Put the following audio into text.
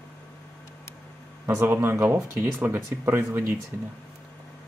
На заводной головке есть логотип производителя.